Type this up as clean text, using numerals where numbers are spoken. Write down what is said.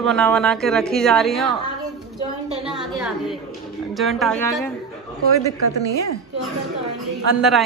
बना बना के रखी जा रही है। आगे जॉइंट है ना, आगे आगे जॉइंट आगे आगे, कोई दिक्कत नहीं है, अंदर आए।